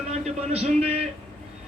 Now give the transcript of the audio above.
లాంటి మనసుంది.